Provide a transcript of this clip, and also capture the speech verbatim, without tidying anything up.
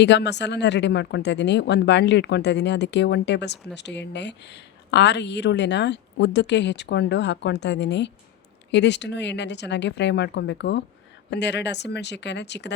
ಈಗ ಮಸಾಲಾನ ರೆಡಿ ಮಾಡ್ಕೊತಾ ಇದ್ದೀನಿ. ಒಂದು ಬಾಣಲಿ ಇಟ್ಕೊತಾ ಇದ್ದೀನಿ. ಅದಕ್ಕೆ ಒಂದು ಟೇಬಲ್ ಸ್ಪೂನಷ್ಟು ಎಣ್ಣೆ, ಆರು ಈರುಳ್ಳಿನ ಉದ್ದಕ್ಕೆ ಹೆಚ್ಕೊಂಡು ಹಾಕ್ಕೊಳ್ತಾ ಇದ್ದೀನಿ. ಇದಿಷ್ಟನ್ನು ಎಣ್ಣೆಯಲ್ಲಿ ಚೆನ್ನಾಗಿ ಫ್ರೈ ಮಾಡ್ಕೊಬೇಕು. ಒಂದೆರಡು ಹಸಿಮೆಣ್ಸಿನ್ಕಾಯಿನ ಚಿಕ್ಕದಾಗಿ.